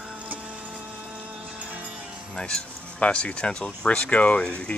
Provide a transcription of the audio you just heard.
Nice plastic utensils. Briscoe, he